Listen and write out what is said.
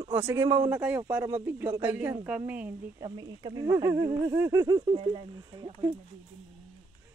O sige, mauna kayo para mabidyoan kayo dyan. Galing kami, hindi kami maka-Diyos. Kaya lang, saya ako nadidinig.